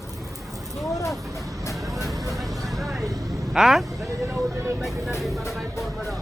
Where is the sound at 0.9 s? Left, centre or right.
Left.